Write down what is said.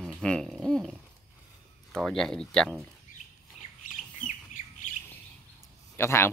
ตอใหญ่ดีจัง กระถาง